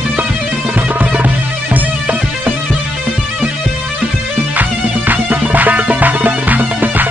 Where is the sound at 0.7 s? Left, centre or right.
Right.